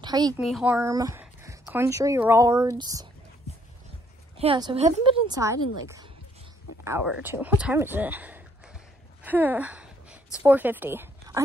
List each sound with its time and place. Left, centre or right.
0.0 s speech: centre
0.4 s speech: centre
4.4 s speech: centre
6.8 s speech: centre
9.2 s a sound: centre
10.4 s speech: centre